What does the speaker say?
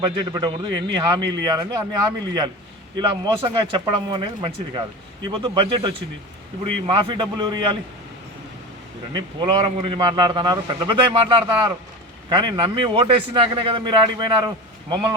Budget పెట్టకూడదు. ఎన్ని హామీలు ఇవ్వాలని అన్ని హామీలు ఇవ్వాలి. ఇలా మోసంగా చెప్పడము అనేది మంచిది కాదు. ఈ పొద్దు బడ్జెట్ వచ్చింది, ఇప్పుడు ఈ మాఫీ డబ్బులు ఎవరు ఇవ్వాలి? ఇవన్నీ పోలవరం గురించి మాట్లాడుతున్నారు, పెద్ద పెద్దవి మాట్లాడుతున్నారు. కానీ నమ్మి ఓటేసినాకనే కదా మీరు ఆడిపోయినారు. మమ్మల్ని.